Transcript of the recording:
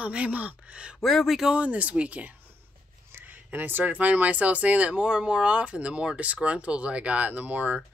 Hey, Mom, where are we going this weekend? And I started finding myself saying that more and more often, the more disgruntled I got and the more